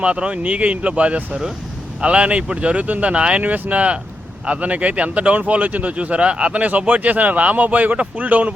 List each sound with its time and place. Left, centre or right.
0.0 s speech: right